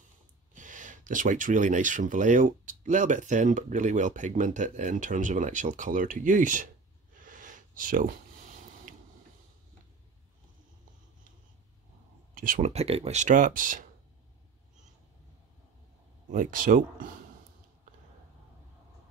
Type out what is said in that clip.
This white's really nice from Vallejo. It's a little bit thin, but really well pigmented in terms of an actual colour to use. So, just want to pick out my straps, like so.